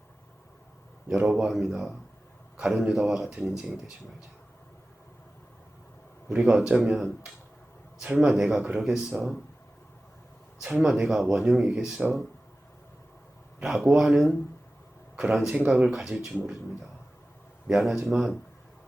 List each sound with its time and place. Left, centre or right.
1.2 s speech: centre
6.3 s speech: centre
8.0 s speech: centre
8.3 s speech: centre
10.8 s speech: centre
13.6 s speech: centre
17.7 s speech: centre